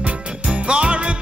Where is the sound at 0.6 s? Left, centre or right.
Right.